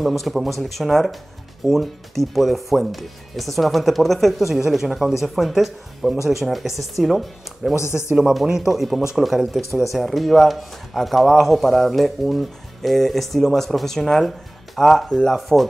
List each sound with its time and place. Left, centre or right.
0.0 s speech: centre
7.7 s speech: left
8.1 s speech: centre